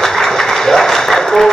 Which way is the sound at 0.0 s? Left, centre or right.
Centre.